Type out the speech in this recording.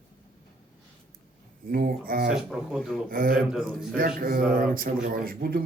Ну, а Це ж проходило по тендеру, це як, ж за кошти. Олександр Іванович, будемо.